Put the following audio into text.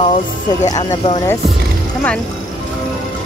To get on the bonus. Come on.